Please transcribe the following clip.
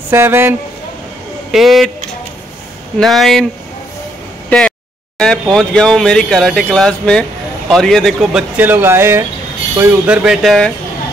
7 8 9 10। मैं पहुंच गया हूँ मेरी कराटे क्लास में और ये देखो बच्चे लोग आए हैं, कोई उधर बैठा है।